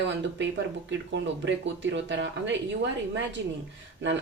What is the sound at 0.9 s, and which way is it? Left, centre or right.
Speech, right.